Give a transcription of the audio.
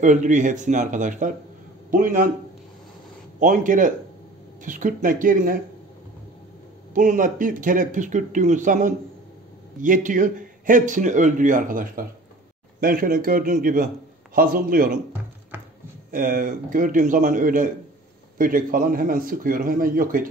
Öldürüyor hepsini arkadaşlar. Bununla 10 kere püskürtmek yerine bununla bir kere püskürttüğünüz zaman yetiyor. Hepsini öldürüyor arkadaşlar. Ben şöyle gördüğünüz gibi hazırlıyorum. Gördüğüm zaman öyle böcek falan hemen sıkıyorum. Hemen yok ediyor.